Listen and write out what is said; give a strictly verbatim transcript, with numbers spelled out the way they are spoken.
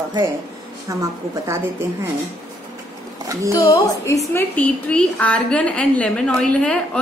है, हम आपको बता देते हैं। ये तो इसमें tea tree, argan and lemon oil है। और।